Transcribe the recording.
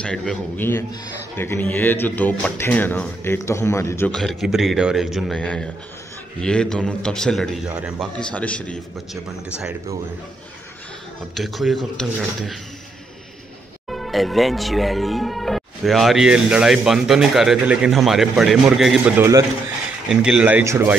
Side पे हो गई हैं, लेकिन ये जो दो पट्ठे हैं ना, एक तो हमारी जो घर की ब्रीड है और एक जो नया है, ये दोनों तब से लड़ी जा रहे हैं। बाकी सारे शरीफ बच्चे बन के साइड पे हुए हैं। अब देखो ये कब तक लड़ते हैं। Eventually. तो यार ये लड़ाई बंद तो नहीं कर रहे थे, लेकिन हमारे बड़े मुर्गे की बदौलत इनकी लड़ाई छुड़वाई।